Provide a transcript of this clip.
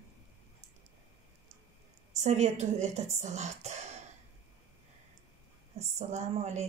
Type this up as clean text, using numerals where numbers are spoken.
Советую этот салат. Ассаламу алейкум.